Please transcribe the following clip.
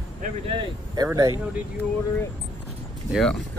Every day. Every day. How did you order it? Yeah.